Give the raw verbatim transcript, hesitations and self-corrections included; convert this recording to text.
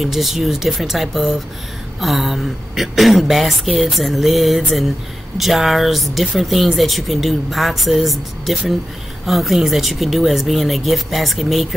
Can just use different type of um, baskets and lids and jars, different things that you can do, boxes, different uh, things that you can do as being a gift basket maker.